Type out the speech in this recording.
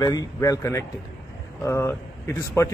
Very well connected. It is